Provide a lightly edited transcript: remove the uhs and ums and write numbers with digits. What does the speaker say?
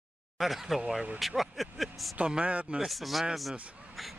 I don't know why we're trying this. The madness, the madness.